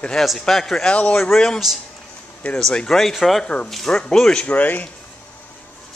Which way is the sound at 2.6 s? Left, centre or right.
Centre.